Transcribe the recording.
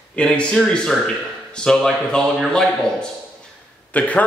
In a series circuit, so like with all of your light bulbs, the current